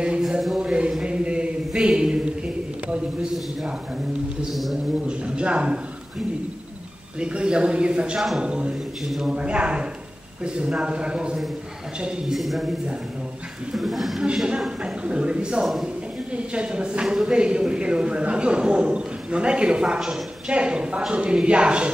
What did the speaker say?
Organizzatore vende, perché poi di questo si tratta, noi questo lavoro ci mangiamo, quindi i lavori che facciamo ci dobbiamo pagare. Questa è un'altra cosa che a certi gli sembra bizzarro. Dice, ma come volevi i soldi? E io certo, ma secondo te io perché io lavoro, non è che lo faccio, certo lo faccio perché mi piace.